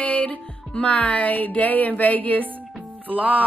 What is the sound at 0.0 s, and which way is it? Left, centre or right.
Music, left.